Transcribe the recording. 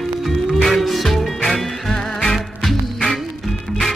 I'm so unhappy.